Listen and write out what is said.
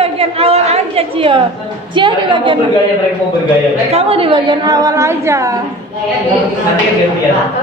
Bagian awal aja, Cio. Cio di bagian Bergaya, mereka mau bergaya. Kamu di bagian awal aja. Nanti gantian.